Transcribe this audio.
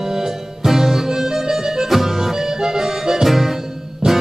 (no speech)